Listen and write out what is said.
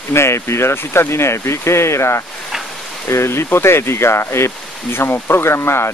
Nepi, della città di Nepi, che era l'ipotetica e diciamo programmata.